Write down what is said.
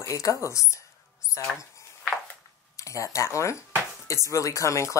It goes. So I got that one. It's really coming close.